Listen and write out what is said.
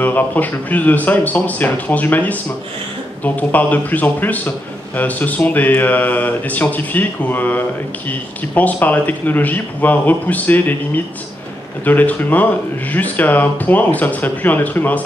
Rapproche le plus de ça, il me semble, c'est le transhumanisme, dont on parle de plus en plus. Ce sont des scientifiques qui pensent par la technologie pouvoir repousser les limites de l'être humain jusqu'à un point où ça ne serait plus un être humain.